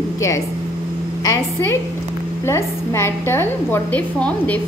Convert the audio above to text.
gas. Acid plus metal, what they form? They